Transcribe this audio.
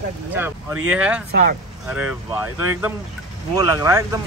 अच्छा, और ये है साग। अरे वाह, ये तो एकदम वो लग रहा है एकदम।